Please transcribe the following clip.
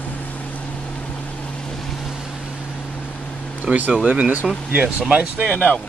So we still live in this one? Yeah, somebody stay in that one.